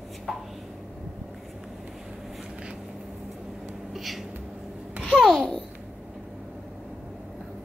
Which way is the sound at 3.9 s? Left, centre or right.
Centre.